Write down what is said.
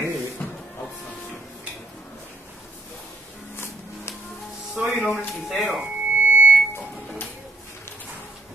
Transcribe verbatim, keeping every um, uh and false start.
Soy un hombre sincero.